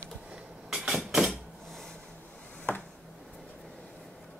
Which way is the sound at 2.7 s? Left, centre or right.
Left.